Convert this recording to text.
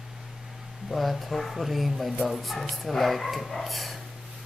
But hopefully my dogs will still like it.